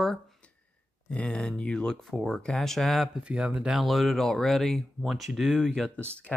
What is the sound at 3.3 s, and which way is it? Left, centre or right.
Speech, right.